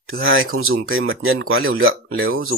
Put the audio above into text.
Thứ hai, không dùng cây mật nhân quá liều lượng, nếu dùng.